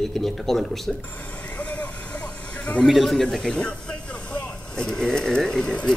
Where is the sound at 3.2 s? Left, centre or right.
Centre.